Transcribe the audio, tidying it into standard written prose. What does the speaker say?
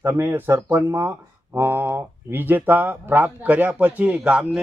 તમે સરપંચમાં વિજેતા પ્રાપ્ત કર્યા પછી ગામને.